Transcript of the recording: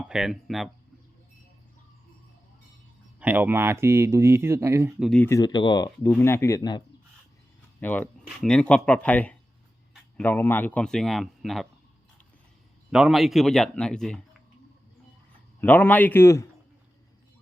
แผนนะครับ ให้ออกมาที่ดูดีที่สุดนะดูดีที่สุดแล้วก็ดูไม่น่าเกลียดนะครับ แล้วก็เน้นความปลอดภัย รองลงมาคือความสวยงามนะครับ รองลงมาอีกคือประหยัดนะพี่ รองลงมาอีกคือ